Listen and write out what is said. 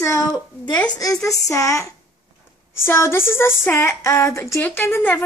So this is the set. So this is the set of Jake and the Never.